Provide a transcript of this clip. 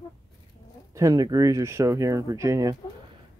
10 degrees or so here in Virginia.